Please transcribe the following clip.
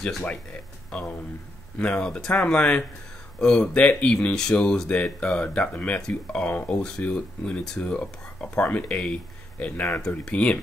Just like that. Now, the timeline of that evening shows that Dr. Matthew Osfield went into apartment A at 9:30 p.m.